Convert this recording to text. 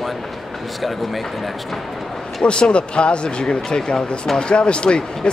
One. We just got to go make the next one. What are some of the positives you're going to take out of this loss? Obviously, it's